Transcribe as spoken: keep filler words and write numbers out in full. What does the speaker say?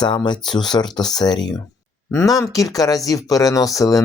Саме цю сортосерію. Нам кілька разів переносили.